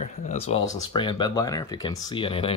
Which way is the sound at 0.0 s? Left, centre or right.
Left.